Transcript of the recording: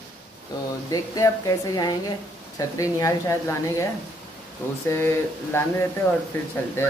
तो देखते हैं अब कैसे जाएंगे। छतरी निहाल शायद लाने गया, तो उसे लाने देते और फिर चलते हैं।